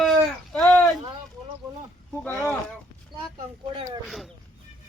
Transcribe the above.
એ, હા, બોલો બોલો. શું કરો? આ કંકોડા વેણતો હતો.